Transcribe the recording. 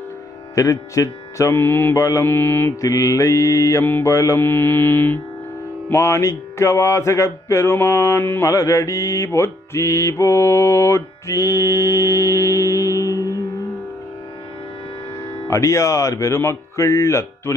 திருச்சிற்றம்பலம் தில்லையம்பலம். மாணிக்க வாசகப் பெருமான் மலரடி போற்றி போற்றி. அடியார் பெருமக்கள் அத்துணை.